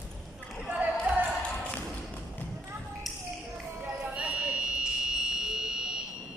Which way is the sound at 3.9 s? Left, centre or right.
Centre.